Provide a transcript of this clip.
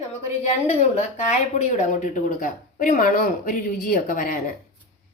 നമുക്കൊരു 2 നുള്ള് കായപ്പൊടി കൂടെ അങ്ങോട്ട് ഇട്ട് കൊടുക്കാം, ഒരു മണവും ഒരു രുചിയും ഒക്കെ വരാൻ.